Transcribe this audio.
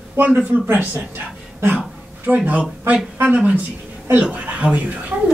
Wonderful press centre. Now, joined now by Anna Mancini. Hello, Anna, how are you doing?